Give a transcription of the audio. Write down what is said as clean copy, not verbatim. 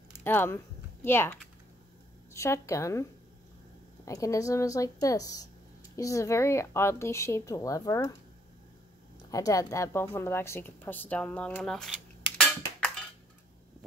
Yeah. Shotgun mechanism is like this. Uses a very oddly shaped lever. Had to add that bump on the back so you could press it down long enough.